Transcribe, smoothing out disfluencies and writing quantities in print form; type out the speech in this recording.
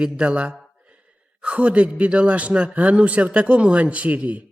Віддала. Ходить бідолашна Гануся в такому ганчірі.